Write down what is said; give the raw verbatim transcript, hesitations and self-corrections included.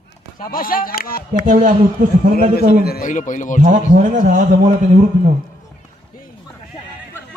त्या त्यावेळी आपली उत्कृष्ट फलंदाजी करून पहिलं पहिलं बॉल. धावा खोऱ्याने धावा जमवल्या त्या निवृत्तीनं.